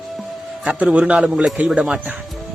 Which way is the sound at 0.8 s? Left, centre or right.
Right.